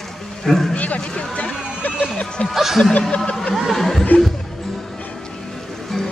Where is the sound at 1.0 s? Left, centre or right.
Left.